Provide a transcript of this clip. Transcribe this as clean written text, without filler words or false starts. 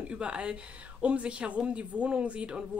Überall um sich herum die Wohnung sieht und wo